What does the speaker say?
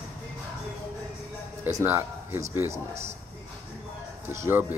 It's not his business. It's your business.